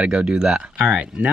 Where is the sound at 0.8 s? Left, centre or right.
Right.